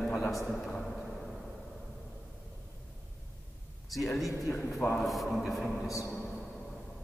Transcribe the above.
Palast entbrannt. Sie erliegt ihren Qualen im Gefängnis.